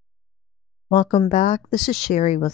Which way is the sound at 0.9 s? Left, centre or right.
Left.